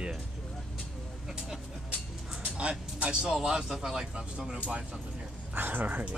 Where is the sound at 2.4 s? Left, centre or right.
Centre.